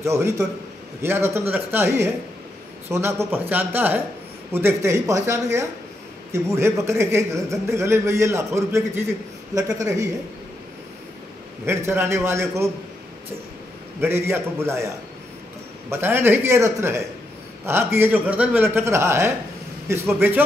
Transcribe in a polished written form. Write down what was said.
जौहरी तो हीरा रत्न रखता ही है, सोना को पहचानता है, वो देखते ही पहचान गया कि बूढ़े बकरे के गंदे गले में ये लाखों रुपए की चीज़ लटक रही है। भेड़ चराने वाले को, गडेरिया को बुलाया, बताया नहीं कि ये रत्न है, कहा कि ये जो गर्दन में लटक रहा है इसको बेचो।